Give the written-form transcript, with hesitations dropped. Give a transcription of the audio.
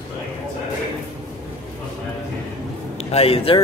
Hey, is there